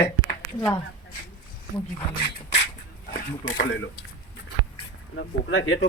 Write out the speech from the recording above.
લાવ. મૂકી દઈએ. હું ટોકો લઈ લઉં. અને કોકના ઘેર.